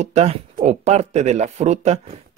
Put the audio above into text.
O parte de la fruta.